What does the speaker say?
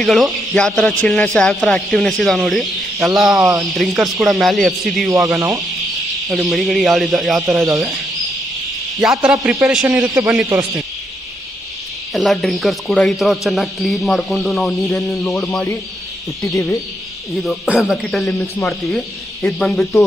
ಗಳು ಯಾವ ಥರ ಚಿಲ್ನೆಸ್, ಯಾವ ಥರ ಆ್ಯಕ್ಟಿವ್ನೆಸ್ ಇದಾವೆ ನೋಡಿ. ಎಲ್ಲ ಡ್ರಿಂಕರ್ಸ್ ಕೂಡ ಮೇಲೆ ಎಬ್ಸಿದೀವಿ ಇವಾಗ ನಾವು. ನೋಡಿ ಮರಿಗಳು ಯಾವ ಥರ ಇದ್ದಾವೆ, ಯಾವ ಥರ ಪ್ರಿಪರೇಷನ್ ಇರುತ್ತೆ ಬನ್ನಿ ತೋರಿಸ್ತೀನಿ. ಎಲ್ಲ ಡ್ರಿಂಕರ್ಸ್ ಕೂಡ ಈ ಥರ ಚೆನ್ನಾಗಿ ಕ್ಲೀನ್ ಮಾಡಿಕೊಂಡು ನಾವು ನೀರನ್ನು ಲೋಡ್ ಮಾಡಿ ಇಟ್ಟಿದ್ದೀವಿ. ಇದು ಬಕೆಟಲ್ಲಿ ಮಿಕ್ಸ್ ಮಾಡ್ತೀವಿ. ಇದು ಬಂದುಬಿಟ್ಟು.